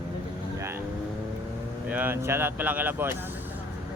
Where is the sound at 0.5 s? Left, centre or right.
Centre.